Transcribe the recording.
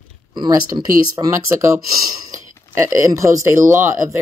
rest in peace, from Mexico, imposed a lot of